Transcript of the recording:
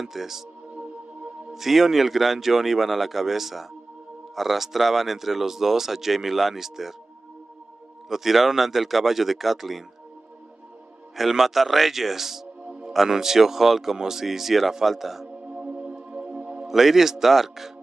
Theon y el gran Jon iban a la cabeza. Arrastraban entre los dos a Jaime Lannister. Lo tiraron ante el caballo de Catelyn. ¡El Matarreyes!, anunció Hall como si hiciera falta. Lady Stark.